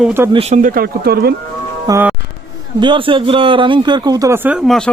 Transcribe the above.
কবুতর নিঃসন্দেহে কালেক্ট করতে পারবেন। বিয়ার্স, এক জোড়া রানিং পেয়ার কবুতর আছে।